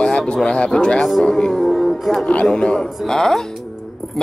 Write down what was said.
What happens when I have a draft on me? I don't know. Huh?